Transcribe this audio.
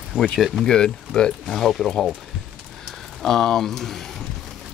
Which isn't good, but I hope it'll hold.